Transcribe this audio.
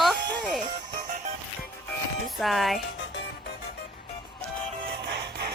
เฮ้ย ดีไซน์